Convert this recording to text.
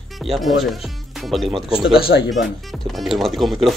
Για πες. Ωραίος. Το επαγγελματικό μικρόφωνο. Στο τασάκι πάνω. Το επαγγελματικό μικρόφωνο.